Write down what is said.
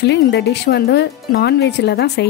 இந்த டிஷ் வந்து நான்வெஜ்ஜில் தான்.